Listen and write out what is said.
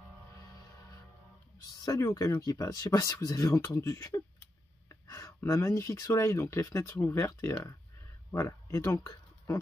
Salut au camion qui passe, je sais pas si vous avez entendu. On a un magnifique soleil, donc les fenêtres sont ouvertes et voilà. Et donc, on